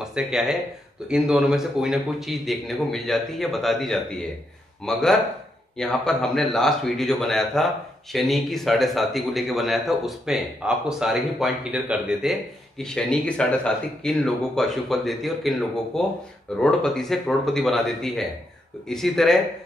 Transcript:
समस्या क्या है, तो इन दोनों में से कोई ना कोई चीज देखने को मिल जाती है या बता दी जाती है। मगर यहाँ पर हमने लास्ट वीडियो जो बनाया था शनि की साढ़े साती को लेकर बनाया था, उसमें आपको सारे ही पॉइंट क्लियर कर देते कि शनि की साढ़े साती किन लोगों को अशुभ फल देती है और किन लोगों को रोडपति से करोड़पति बना देती है। तो इसी तरह।